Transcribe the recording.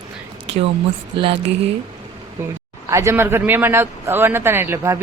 કેવો મસ્ત લાગે હે. આજે અમારા ઘર મહેમાન આવવાના હતા ને એટલે ભાભી.